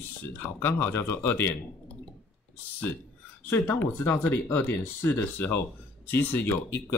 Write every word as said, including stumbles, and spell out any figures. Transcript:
十，好，刚好叫做二点四。所以当我知道这里二点四的时候，其实有一个。